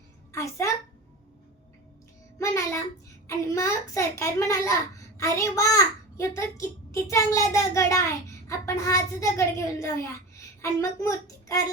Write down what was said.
असं म्हणाला. आणि मग सरकार म्हणाला, अरे वा, ह्यो तर किती चांगला दगड आहे, आपण हाच दगड घेऊन जाऊया. आणि मग मूर्तिकार.